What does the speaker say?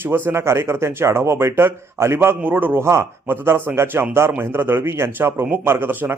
शिवसेना कार्यकर्त्यांची आढावा बैठक अलिबाग मुरुड रोहा मतदारसंघाचे आमदार महेंद्र दळवी यांच्या प्रमुख मार्गदर्शनाखाली.